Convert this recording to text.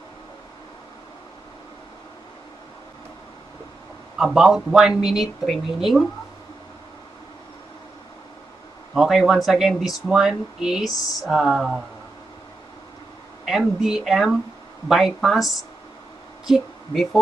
About 1 minute remaining. Okay, once again, this one is MDM bypass kick before.